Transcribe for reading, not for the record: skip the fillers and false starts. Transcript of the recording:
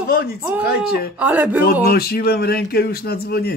Dzwonić, słuchajcie. Ale było. Podnosiłem rękę już na dzwonienie.